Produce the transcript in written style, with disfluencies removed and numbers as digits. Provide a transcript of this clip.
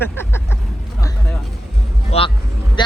ออก